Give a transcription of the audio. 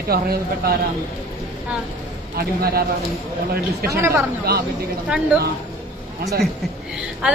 ഏറ്റവും അർഹതപ്പെട്ട ആരാണ്, അഖിൽ മാരാരാണ് ഉള്ള ഡിസ്കഷൻ. അങ്ങനെ പറഞ്ഞോ? കണ്ടു. ഉണ്ട്.